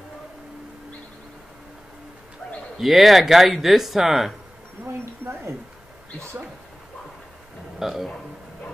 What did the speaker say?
Yeah, I got you this time. You ain't nothing. You suck. Uh-oh.